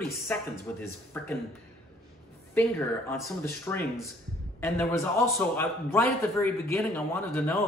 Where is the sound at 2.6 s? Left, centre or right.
Centre.